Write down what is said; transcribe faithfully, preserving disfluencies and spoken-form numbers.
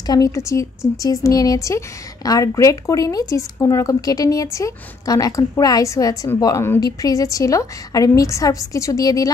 আমি একটু চিজ নিয়ে নিয়েছি, are great করিনি, চিজ কোনো রকম কেটে নিয়েছি, কারণ এখন পুরো আইস হয়ে আছে, ডিপ ফ্রিজে ছিল। আর মিক্স হার্বস কিছু দিয়ে দিলাম।